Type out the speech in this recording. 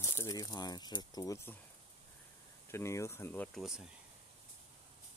这个地方是竹子，这里有很多竹笋。